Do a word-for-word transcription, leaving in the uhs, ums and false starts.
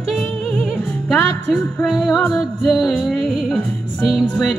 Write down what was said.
Got to pray all the day. Seems we're